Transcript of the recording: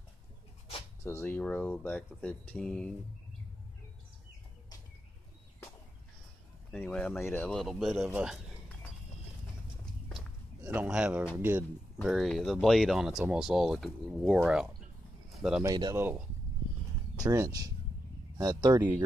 To 0, back to 15. Anyway, I made a little bit of a, I don't have a good, very, the blade on it's almost all wore out. But I made that little trench at 30 degrees.